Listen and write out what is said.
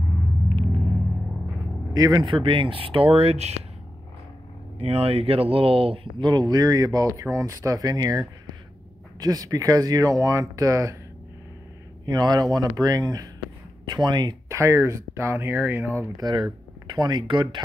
Even for being storage, you know, you get a little leery about throwing stuff in here, just because you don't want, you know, I don't want to bring 20 tires down here, you know, that are 20 good